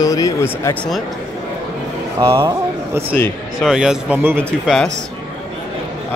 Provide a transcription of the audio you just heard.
It was excellent. Let's see. Sorry guys if I'm moving too fast.